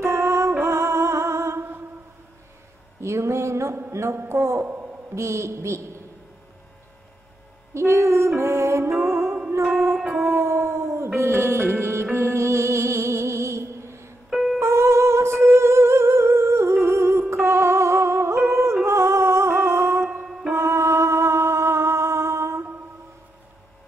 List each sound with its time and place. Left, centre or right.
0.0 s music: right
3.0 s a sound: right
3.9 s a woman's voice: right
7.7 s music: right
9.9 s music: centre
10.2 s a sound: right
11.1 s music: right
14.3 s music: centre
14.6 s music: right
20.2 s music: centre
20.5 s music: right